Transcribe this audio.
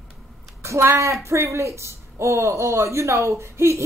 Client privilege, or you know, he